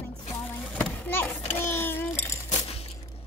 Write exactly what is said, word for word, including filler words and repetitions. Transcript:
Thing's falling. Next thing.